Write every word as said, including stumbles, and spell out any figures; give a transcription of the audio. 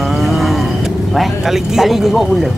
Weh, Kaligi. Kaligi dua puluh.